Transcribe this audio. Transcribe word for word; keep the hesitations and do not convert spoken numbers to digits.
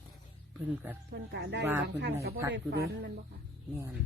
เพิ่นก็ เพิ่นก็ได้ ว่า บางครั้งก็บ่ได้ เพิ่นได้คักอยู่เด้ ฝันแมันบ่ค่ะ แม่น